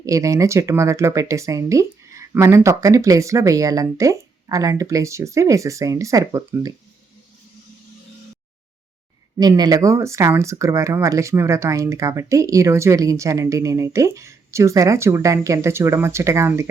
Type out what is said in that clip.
ఏదైనా చెట్టు మొదట్లో పెట్టేసేయండి. మనం తొక్కని ప్లేస్లో వేయాలంతే. అలాంటి ప్లేస్ చూసి వేసేసేయండి, సరిపోతుంది. నిన్న ఎలాగో శ్రావణ శుక్రవారం వరలక్ష్మి వ్రతం అయింది కాబట్టి ఈరోజు వెలిగించానండి నేనైతే. చూసారా, చూడడానికి ఎంత చూడముచ్చటగా ఉంది.